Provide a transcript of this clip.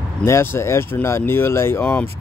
NASA astronaut Neil A. Armstrong.